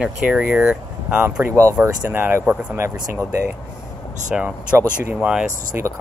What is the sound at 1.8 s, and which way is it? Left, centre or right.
Speech, right.